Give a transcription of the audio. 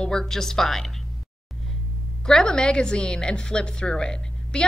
Work just fine. Grab a magazine and flip through it. Be